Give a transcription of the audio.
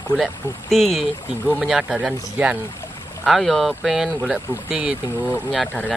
Golek bukti dinggo menyadarkan Zian. Ayo pengen golek bukti dinggo menyadarkan.